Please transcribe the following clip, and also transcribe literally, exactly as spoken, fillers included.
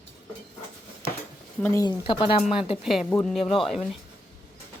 มันนี่สัปดาห์มาแต่แผ่บุญเรียบร้อยมันนี่